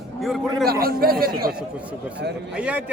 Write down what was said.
இவர் கொடுக்குற Super super super super. 5000.